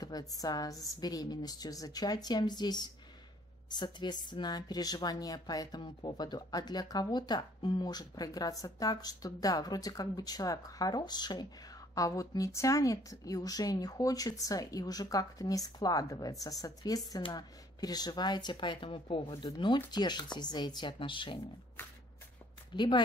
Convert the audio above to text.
С беременностью, с зачатием здесь, соответственно, переживания по этому поводу. А для кого-то может проиграться так, что да, вроде как бы человек хороший, а вот не тянет, и уже не хочется, и уже как-то не складывается. Соответственно, переживаете по этому поводу, но держитесь за эти отношения. Либо